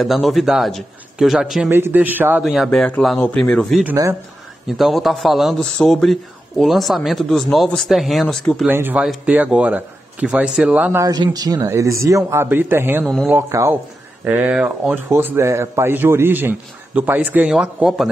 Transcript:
Da novidade, que eu já tinha meio que deixado em aberto lá no primeiro vídeo, né? Então eu vou estar falando sobre o lançamento dos novos terrenos que o Upland vai ter agora, que vai ser lá na Argentina. Eles iam abrir terreno num local onde fosse país de origem do país que ganhou a Copa, né?